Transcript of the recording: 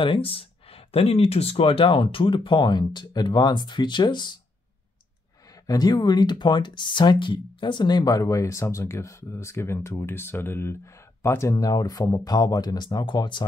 Settings. Then you need to scroll down to the point Advanced Features. And here we will need the point SideKey. That's the name, by the way, Samsung is given to this little button now. The former power button is now called